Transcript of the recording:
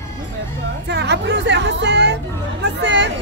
자, 앞으로 오세요. 핫쌤, 핫쌤.